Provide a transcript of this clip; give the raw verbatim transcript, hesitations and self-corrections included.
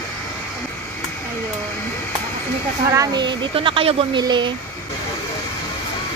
Ayun. Marami. Dito na kayo bumili.